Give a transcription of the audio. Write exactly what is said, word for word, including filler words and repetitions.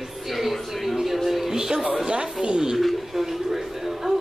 You're so fluffy.